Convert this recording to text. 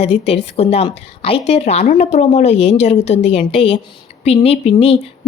అది తెలుసుకుందాం. అయితే రానున్న ప్రోమోలో ఏం జరుగుతుంది అంటే, పిన్ని పిన్ని.